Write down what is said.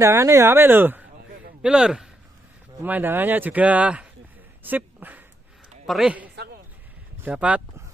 Pemandangannya ya apa lho? Ini lur. Pemandangannya juga sip. Perih. Dapat.